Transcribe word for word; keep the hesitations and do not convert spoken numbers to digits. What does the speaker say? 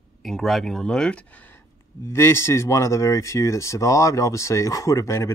engraving removed. This is one of the very few that survived. Obviously, it would have been a bit